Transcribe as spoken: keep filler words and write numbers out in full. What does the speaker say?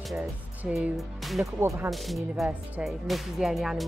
To look at Wolverhampton University. And this is the only animal.